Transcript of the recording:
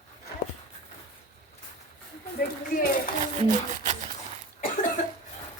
വെക്ക്.